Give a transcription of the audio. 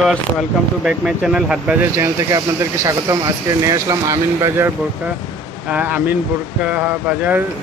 Welcome to back my channel Hatbazar channel থেকে আপনাদেরকে স্বাগতম। আজকে নিয়ে আসলাম আমিন বাজার বোরকা, আমিন বোরকা বাজার।